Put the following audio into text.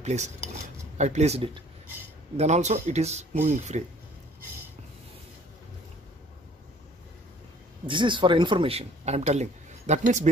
I placed it. Then also it is moving free. This is for information I am telling. That means.